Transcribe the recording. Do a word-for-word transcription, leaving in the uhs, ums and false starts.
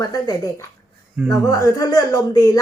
มาตั้งแต่เด็กอ่ะ เราก็ว่าเออถ้าเลือดลมดี